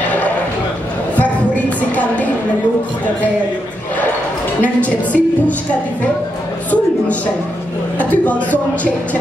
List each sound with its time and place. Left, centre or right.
1.1 s a sound: centre
4.6 s a woman's voice: centre
8.0 s speech: centre